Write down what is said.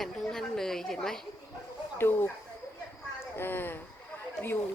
ทั้งนั้นเลยเห็นไหม ดู วิว